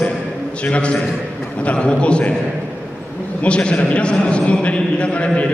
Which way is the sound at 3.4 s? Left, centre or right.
Centre.